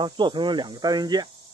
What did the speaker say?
做成了两个单人间。